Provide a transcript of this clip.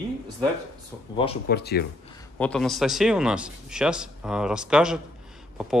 И сдать вашу квартиру. Вот Анастасия у нас сейчас расскажет по поводу.